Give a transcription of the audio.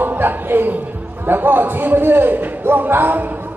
จัดเอง แล้วก็ชี้ไปที่ร่องน้ำ